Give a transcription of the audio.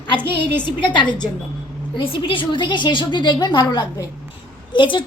আজকে এই রেসিপিটা তাদের জন্য। রেসিপিটি শুরু থেকে শেষ অবধি দেখবেন, ভালো লাগবে। এঁচোড়।